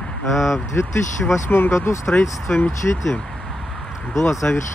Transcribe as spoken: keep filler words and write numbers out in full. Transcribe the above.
В две тысячи восьмом году строительство мечети было завершено.